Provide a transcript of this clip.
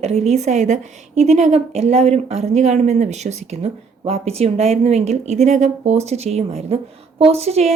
റിലീസായത് ഇതിനകം എല്ലാവരും അറിഞ്ഞു കാണുമെന്ന് വിശ്വസിക്കുന്നു. വാപ്പിച്ചി ഉണ്ടായിരുന്നുവെങ്കിൽ ഇതിനകം പോസ്റ്റ് ചെയ്യുമായിരുന്നു. പോസ്റ്റ് ചെയ്യാൻ.